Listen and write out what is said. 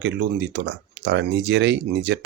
Loan দিত না, তারা নিজেরাই নিজের।